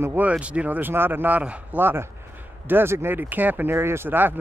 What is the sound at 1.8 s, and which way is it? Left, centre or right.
Speech, right.